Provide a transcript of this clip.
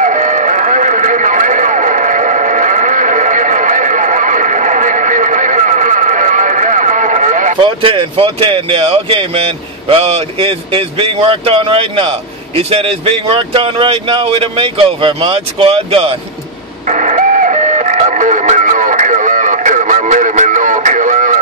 410, 410 there. Okay, man. Well, it's being worked on right now. You said it's being worked on right now with a makeover. Mod Squad gone. I met him in North Carolina. Tell him I met him in North Carolina.